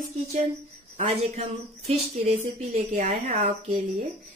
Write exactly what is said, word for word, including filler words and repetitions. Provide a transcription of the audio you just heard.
Kitchen. आज एक हम फिश की रेसिपी लेके आए हैं आपके लिए।